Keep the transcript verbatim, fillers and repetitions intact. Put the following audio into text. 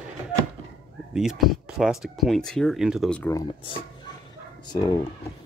These plastic points here into those grommets. So.